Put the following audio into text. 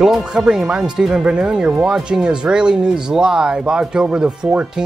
Shalom Chavrim, I'm Stephen Ben-Nun. You're watching Israeli News Live, October the 14th.